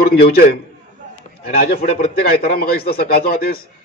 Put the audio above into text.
करून घेवचे. आनी हाजे फुडें प्रत्येक आयतारा म्हाका दिसता सकाळचो आदेश.